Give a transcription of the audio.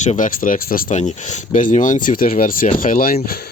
Ще в екстра-екстра стані. Без нюансів, теж версія Highline.